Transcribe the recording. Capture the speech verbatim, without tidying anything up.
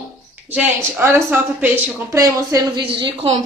Gente, olha só o tapete que eu comprei, mostrei no vídeo de compra.